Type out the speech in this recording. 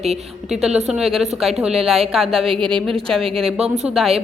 तिथं लसूण वगैरे सुकाय ठेवलेला आहे, कांदा वगैरे, मिरच्या वगैरे, बमसुद्धा आहे.